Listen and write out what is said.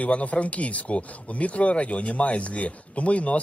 Івано-Франківську, у мікрорайоні Майзлі. Тому й носить.